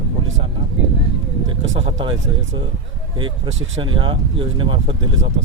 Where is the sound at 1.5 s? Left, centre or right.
Right.